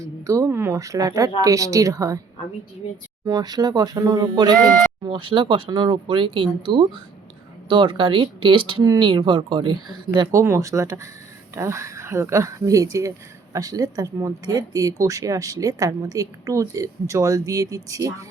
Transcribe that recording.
তো মশলাটা টেস্টির হয়। মশলা কষানোর ওপরে কিন্তু তরকারির টেস্ট নির্ভর করে। দেখো, মশলাটা হালকা ভেজে আসলে তার মধ্যে দিয়ে কষে আসলে তার মধ্যে একটু জল দিয়ে দিচ্ছি।